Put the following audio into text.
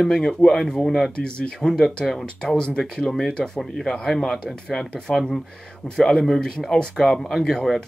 Menge Ureinwohner, die sich Hunderte und Tausende Kilometer von ihrer Heimat entfernt befanden und für alle möglichen Aufgaben angeheuert.